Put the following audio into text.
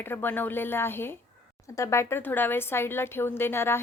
Batter बनवलेलं आहे. आता बॅटर थोडा वेळ साईडला ठेवून देणार आहे.